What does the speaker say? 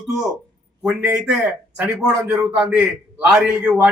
కొన్ని అయితే చనిపోవడం జరుగుతుంది. లారీలకి.